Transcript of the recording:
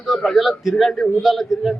ప్రజలకు తిరగండి, ఊర్లలో తిరగండి.